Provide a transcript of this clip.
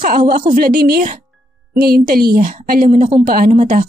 Kaawa ako, Vladimir. Ngayon, Talia, alam mo na kung paano matakot.